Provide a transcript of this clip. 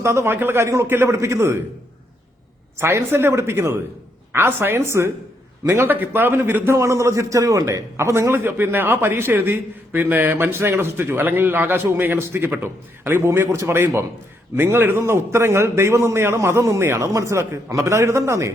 സിദ്ധാന്തം ബാക്കിയുള്ള കാര്യങ്ങളൊക്കെയല്ലേ പഠിപ്പിക്കുന്നത്? സയൻസ് അല്ലേ പഠിപ്പിക്കുന്നത്? ആ സയൻസ് നിങ്ങളുടെ കിതാബിന് വിരുദ്ധമാണെന്നുള്ള തിരിച്ചറിവ് വേണ്ടേ? അപ്പൊ നിങ്ങൾ പിന്നെ ആ പരീക്ഷ എഴുതി പിന്നെ മനുഷ്യനെ എങ്ങനെ സൃഷ്ടിച്ചു, അല്ലെങ്കിൽ ആകാശഭൂമി എങ്ങനെ സൃഷ്ടിക്കപ്പെട്ടു, അല്ലെങ്കിൽ ഭൂമിയെക്കുറിച്ച് പറയുമ്പം നിങ്ങൾ എഴുതുന്ന ഉത്തരങ്ങൾ ദൈവനിന്ദയാണ്, മതനിന്ദയാണ്. അത് മനസ്സിലാക്കുക. എന്നാ പിന്നെ അത് എഴുതണ്ടാന്നേ.